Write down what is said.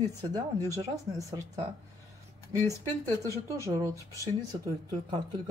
Да, у них же разные сорта. И спельта — это же тоже род пшеницы, только